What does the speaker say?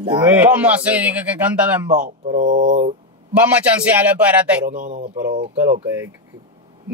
¿Cómo así? Que canta dembow. Pero vamos a chancearle, espérate. Pero no, pero ¿qué es lo que es?